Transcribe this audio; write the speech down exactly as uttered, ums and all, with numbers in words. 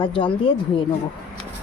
জল দিয়ে ধুয়ে নেবো।